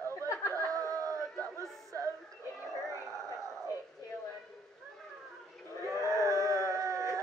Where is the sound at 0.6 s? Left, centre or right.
Right.